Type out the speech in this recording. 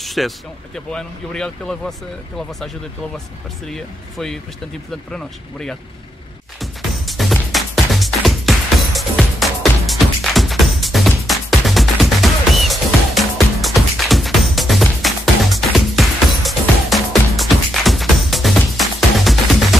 Sucesso. Então, até para o ano e obrigado pela vossa ajuda e pela vossa parceria, que foi bastante importante para nós. Obrigado.